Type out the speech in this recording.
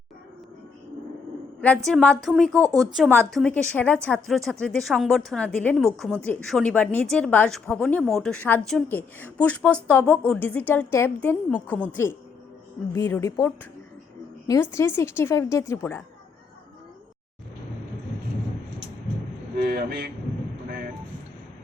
রাজ্যের মাধ্যমিক ও উচ্চ মাধ্যমিকের সেরা ছাত্রছাত্রীদের সংবর্ধনা দিলেন মুখ্যমন্ত্রী। শনিবার নিজের বাসভবনে মোট সাতজনকে পুষ্পস্তবক ও ডিজিটাল ট্যাব দেন মুখ্যমন্ত্রী। Bureau report, News 365 Day Tripura. যে আমি মানে।